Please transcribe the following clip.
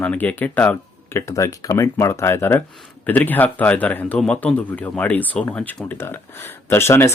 ನನಗೆ ಕೆಟ್ಟದಾಗಿ ಕಮೆಂಟ್ ಮಾಡ್ತಾ ಇದ್ದಾರೆ, ಬೆದರಿಕೆ ಹಾಕ್ತಾ ಇದ್ದಾರೆ ಎಂದು ಮತ್ತೊಂದು ವಿಡಿಯೋ ಮಾಡಿ ಸೋನು ಹಂಚಿಕೊಂಡಿದ್ದಾರೆ. ದರ್ಶನ್.